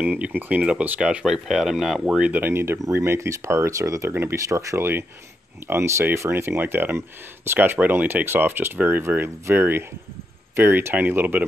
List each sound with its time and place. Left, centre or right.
0.0 s speech: right
1.2 s speech: centre
2.5 s speech: right
2.8 s speech: right
4.1 s speech: right
4.5 s speech: right